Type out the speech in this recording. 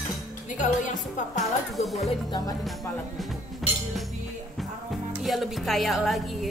Ini kalau yang suka pala juga boleh ditambah dengan pala bubuk. Jadi lebih aroma. Iya, lebih kaya lagi.